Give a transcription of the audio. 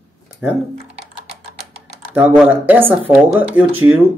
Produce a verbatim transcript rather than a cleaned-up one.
Tá vendo? Então agora, essa folga eu tiro.